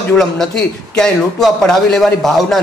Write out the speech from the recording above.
જુલમ નથી, ક્યાંય લૂંટવા પડાવી લેવાની ભાવના.